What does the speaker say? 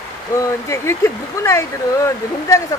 이제 이렇게 묵은 아이들은 이제 농장에서